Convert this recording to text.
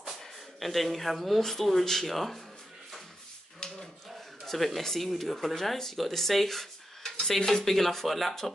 And then you have more storage here. It's a bit messy, we do apologize. You got the safe. Safe is big enough for a laptop.